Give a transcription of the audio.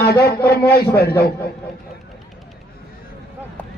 आ जाओ, क्रम वाइज बैठ जाओ।